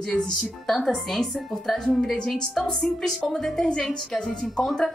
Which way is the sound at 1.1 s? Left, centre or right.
Centre.